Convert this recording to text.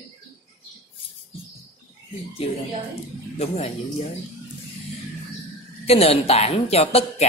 Chưa. Đúng rồi, giữ giới. Cái nền tảng cho tất cả.